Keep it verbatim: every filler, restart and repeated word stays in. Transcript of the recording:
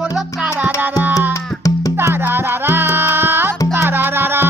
बोलो तारा रा रा तारा रा रा तारा रा रा।